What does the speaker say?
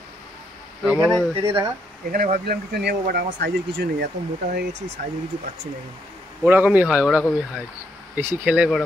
তো এখানে দেখা, এখানে ভাবছিলাম কিছু নেবো, বাট আমার সাইজের কিছু নেই, এত মোটা হয়ে গেছি সাইজের কিছু পাচ্ছি না এখানে। ওরকমই হয়, ওরকমই হয়, বেশি খেলে।